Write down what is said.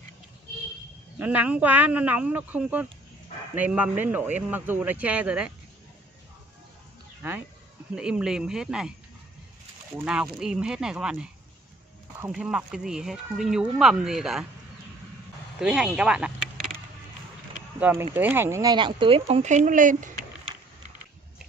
Nó nắng quá, nó nóng, nó không có nảy mầm lên nổi, mặc dù là che rồi đấy. Đấy, nó im lìm hết này. Củ nào cũng im hết này các bạn này. Không thấy mọc cái gì hết, không thấy nhú mầm gì cả. Tưới hành các bạn ạ. Rồi mình tưới hành ngay nào cũng tưới, không thấy nó lên.